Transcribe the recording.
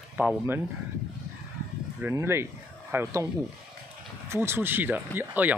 把我们人类还有动物呼出去的二氧。